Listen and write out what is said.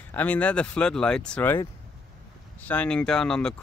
I mean, they're the floodlights, right? Shining down on the